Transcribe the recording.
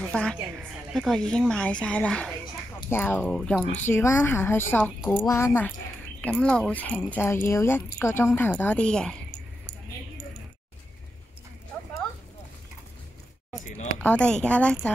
花，不過已經賣晒啦。由榕樹灣行去索罟灣啊，咁路程就要一個鐘頭多啲嘅。我哋而家呢，就